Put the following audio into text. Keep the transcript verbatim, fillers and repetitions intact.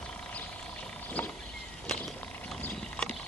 (no speech)